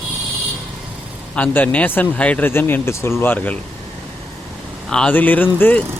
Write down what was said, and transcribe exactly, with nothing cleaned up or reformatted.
அந்த நேசன் ஹைட்ரஜன் என்று சொல்வார்கள். அதிலிருந்து.